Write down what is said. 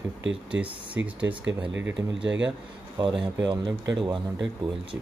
56 days के validity मिल जाएगा और यहाँ पे अनलिमिटेड 112 GB।